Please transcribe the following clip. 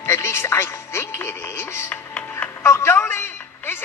At least I think it is. Oh, Dolly, is